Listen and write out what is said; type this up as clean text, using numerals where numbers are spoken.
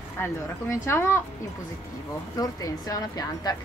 Allora, cominciamo in positivo. L'ortensia è una pianta che